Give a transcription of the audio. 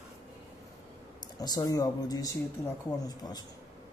સળિયો આપણો જે છે એ તો રાખવાનો જ પાછો.